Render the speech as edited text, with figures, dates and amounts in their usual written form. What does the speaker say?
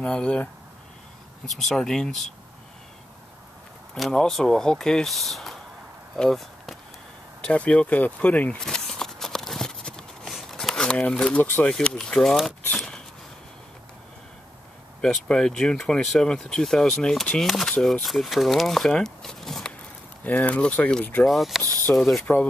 Out of there, and some sardines, and also a whole case of tapioca pudding. And it looks like it was dropped best by June 27th of 2018, so it's good for a long time. And it looks like it was dropped, so there's probably